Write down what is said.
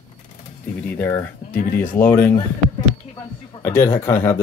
DVD there. The DVD is loading. I did kind of have